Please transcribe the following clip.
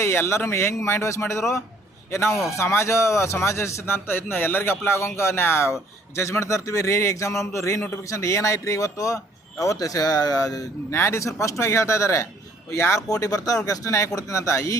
ಎಲ್ಲರೂ ಹೆಂಗೆ mind wash ಮಾಡಿದರು? ನಾವು ಸಮಾಜ ಸಿದ್ಧಾಂತ ಇದನ್ನ ಎಲ್ಲರಿಗೂ ಅಪ್ಲೈ ಆಗೋಂಗೆ ಜಜ್ಮೆಂಟ್ ತರ್ತೀವಿ. ರೀ ಎಕ್ಸಾಮ್ ನಮ್ಮದು ರೀ ನೋಟಿಫಿಕೇಶನ್ ಏನಾಯ್ತು ರೀ ಇವತ್ತು? ಅವತ್ತು ನ್ಯಾಯಾಧೀಶರು ಸ್ಪಷ್ಟವಾಗಿ ಹೇಳ್ತಾ ಇದ್ದಾರೆ, ಯಾರು ಕೋರ್ಟಿಗೆ ಬರ್ತಾರೆ ಅವ್ರಿಗೆ ಅಷ್ಟೇ ನ್ಯಾಯ ಕೊಡ್ತೀನಿ ಅಂತ. ಈ.